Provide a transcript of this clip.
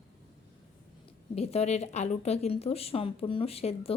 ভেতরের আলুটা কিন্তু সম্পূর্ণ সেদ্ধ।